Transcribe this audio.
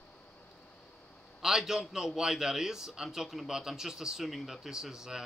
I don't know why that is. I'm talking about, I'm just assuming that this is